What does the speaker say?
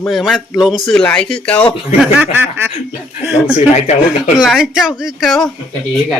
มื้อมาลงซื้อหลายคือเก่า ลองซื้อหลายเจ้าเก่า หลายเจ้าคือเก่า ก็ดีกั